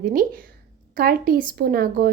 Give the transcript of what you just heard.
ಇದ್ದೀನಿ. 1/4 tea spoon ಆಗೋ.